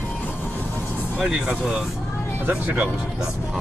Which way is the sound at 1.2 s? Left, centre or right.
Centre.